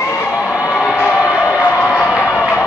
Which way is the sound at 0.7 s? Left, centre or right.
Centre.